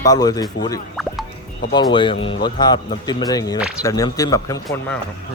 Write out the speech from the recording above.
ป้ารวยซีฟู้ดอีก เพราะป้ารวยยังรสชาติน้ำจิ้มไม่ได้อย่างนี้เลย แต่น้ำจิ้มแบบเข้มข้นมากครับ